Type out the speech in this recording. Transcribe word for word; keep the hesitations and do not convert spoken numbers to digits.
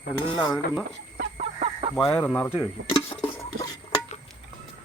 എല്ലാവർക്കും ഇന്ന് വയറ് നിറച്ച് കഴിക്കും.